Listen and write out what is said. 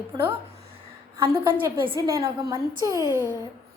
ఇప్పుడు. అందుకని చెప్పేసి నేను ఒక మంచి.